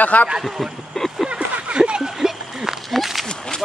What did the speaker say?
ครับ